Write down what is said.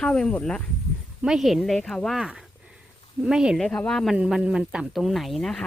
เข้าไปหมดแล้ว ไม่เห็นเลยค่ะว่า มันต่ำตรงไหนนะคะ